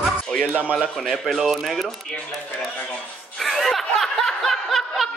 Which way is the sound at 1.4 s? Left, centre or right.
Centre.